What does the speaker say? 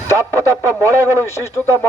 ದಪ್ಪ ದಪ್ಪ ಮೊಳೆಗಳು, ಇಷ್ಟಿಷ್ಟುದ್ದ.